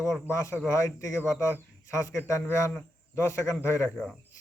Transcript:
বাঁ সাইড থেকে বাতাস শ্বাসকে টানবেন, 10 সেকেন্ড ধরে রাখবেন।